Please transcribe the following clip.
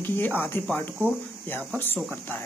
कि ये आधे पार्ट को यहाँ पर शो करता है।